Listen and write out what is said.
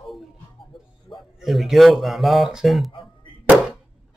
Here we go with the unboxing.